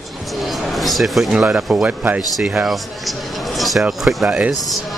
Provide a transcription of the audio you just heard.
See if we can load up a web page, see how quick that is.